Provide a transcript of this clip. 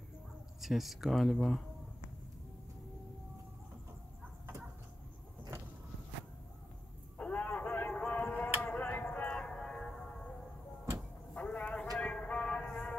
Ses galiba.